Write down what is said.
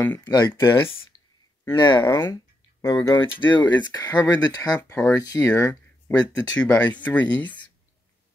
Like this. Now, what we're going to do is cover the top part here with the 2x3s.